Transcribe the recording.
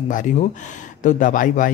संगवारी हो। तो दवाई ववाई।